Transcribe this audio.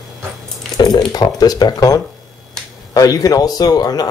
And then pop this back on. You can also, I'm not.